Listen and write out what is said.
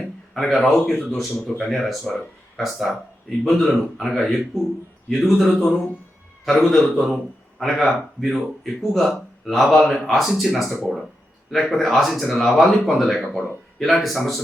అనగా రాహుకేతు దోషముతో కన్యారాశి వారు కాస్త ఇబ్బందులను అనగా ఎక్కువ ఎదుగుదలతోనూ తరుగుదలతోనూ అనగా మీరు ఎక్కువగా లాభాలను ఆశించి నష్టపోవడం, లేకపోతే ఆశించిన లాభాల్ని పొందలేకపోవడం, ఇలాంటి సమస్యలు.